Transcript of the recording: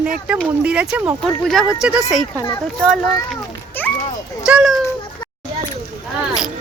একটা মন্দির আছে, মকর পূজা হচ্ছে তো সেইখানে। তো চলো চলো।